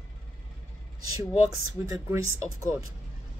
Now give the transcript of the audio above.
She works with the grace of God.